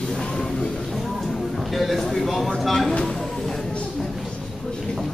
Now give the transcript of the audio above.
Okay, let's do it one more time.